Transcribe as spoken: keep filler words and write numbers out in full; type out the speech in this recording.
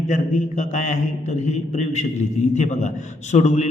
विद्यार्थी का काय आहे, तर हे प्रवेक्षक लिहिते. इथे बघा, सोडवलेलं.